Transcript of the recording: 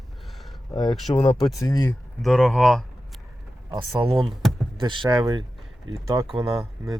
А якщо вона по ціні дорога, а салон дешевий, і так вона не.